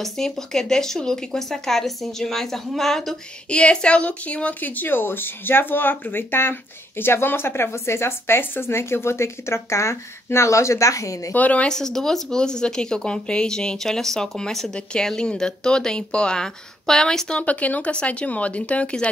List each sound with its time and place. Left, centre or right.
0.0 s speech: centre
3.4 s speech: centre; by 11.3 s left
11.3 s speech: left
11.7 s speech: centre
17.4 s speech: left